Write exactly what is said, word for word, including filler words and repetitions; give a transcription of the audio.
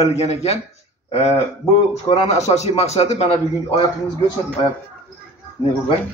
Ekan. Bu fuqaroni asosiy maqsadi mana bugun oyoqingizni ko'rsating, oyoq ne qilgan?